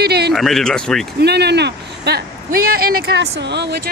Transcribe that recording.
I made it last week. No, no, no. But we are in a castle, which